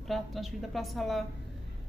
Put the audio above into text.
Transferida para a sala.